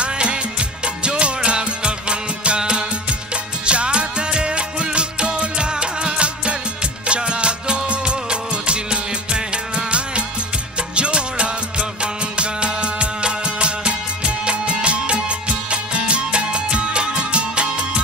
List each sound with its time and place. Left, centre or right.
0.0 s music: right